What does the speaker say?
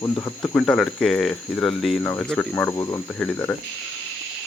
ಒಂದು 10 ಕ್ವಿಂಟಾಲ್ ಅಡಿಕೆ ಇದರಲ್ಲಿ ನಾವು ಎಕ್ಸ್ಪೆಕ್ಟ್ ಮಾಡ್ಬೋದು ಅಂತ ಹೇಳಿದ್ದಾರೆ.